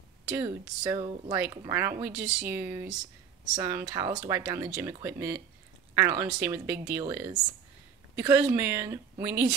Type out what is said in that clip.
Dude, so, like, why don't we just use some towels to wipe down the gym equipment? I don't understand what the big deal is. Because, man, we need